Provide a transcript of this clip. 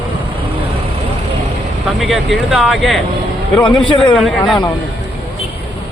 ತಮಗೆ ತಿಳಿದ ಹಾಗೆ ಇರು, ಒಂದು ನಿಮಿಷ ಇರು, ಅಣ್ಣ, ಅಣ್ಣ, ಒಂದು.